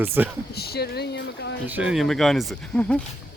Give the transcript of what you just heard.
Burası. İş yerinin yemekhanesi. İşin yemekhanesi.